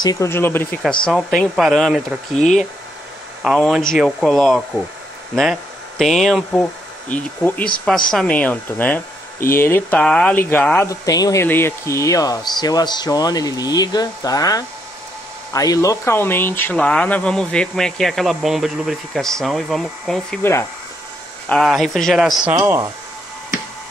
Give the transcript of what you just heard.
Ciclo de lubrificação, tem o parâmetro aqui, aonde eu coloco, né, tempo e espaçamento, né? E ele tá ligado, tem o relé aqui, ó, se eu aciono ele liga, tá? Aí localmente lá nós vamos ver como é que é aquela bomba de lubrificação e vamos configurar. A refrigeração, ó.